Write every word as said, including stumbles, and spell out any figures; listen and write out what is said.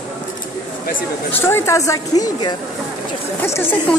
Что это за книга? Qu'est-ce que c'est ton